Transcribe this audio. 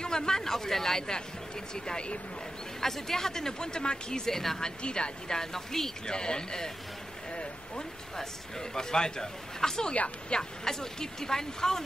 Junge Mann auf der Leiter, den Sie da eben. Also der hatte eine bunte Markise in der Hand, die da noch liegt. Ja, und? Und was? Ja, was weiter? Ach so, ja. Also die beiden Frauen.